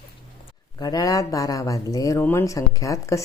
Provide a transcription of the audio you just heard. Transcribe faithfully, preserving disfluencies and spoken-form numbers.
घड्याळात बारा वाजले रोमन संख्यात कसे?